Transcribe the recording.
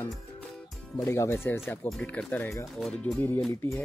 बढ़ेगा वैसे वैसे आपको अपडेट करता रहेगा और जो भी रियलिटी है।